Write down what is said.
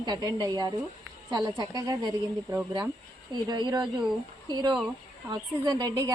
Attend అయ్యారు. చాలా చక్కగా జరిగింది ప్రోగ్రామ్. ఈరోజు హీరో ఆక్సిజన్ రెడ్డి.